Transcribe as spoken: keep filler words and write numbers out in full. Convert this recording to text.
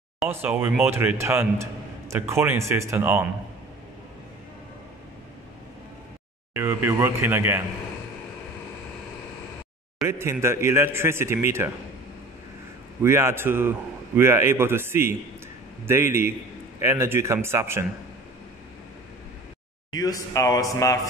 Also remotely turned the cooling system on. It will be working again. Connecting the electricity meter, we are to we are able to see daily energy consumption. Use our smart